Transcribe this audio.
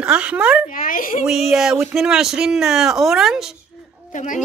أحمر و22 orange. 8.